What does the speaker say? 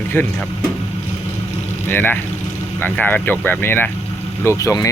ขึ้นครับ นี่นะ หลังคากระจกแบบนี้นะ รูปทรงนี้